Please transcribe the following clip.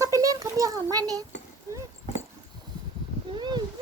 ก็ไปเล่นคนเดียวของมันเอง